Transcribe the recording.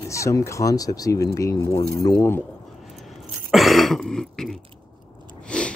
Some concepts even being more normal.